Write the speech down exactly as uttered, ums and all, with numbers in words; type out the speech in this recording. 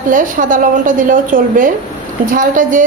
সাদা লবণটা দিলেও চলবে। ঝালটা যে।